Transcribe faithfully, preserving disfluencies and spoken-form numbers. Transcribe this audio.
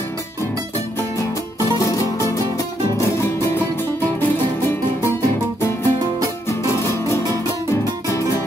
(no speech)